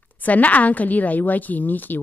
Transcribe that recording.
Sannan a hankali rayuwa ke miƙewa.